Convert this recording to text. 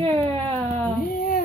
Yeah.